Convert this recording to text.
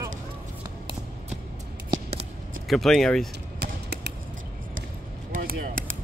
Good playing, Aries. 4-0.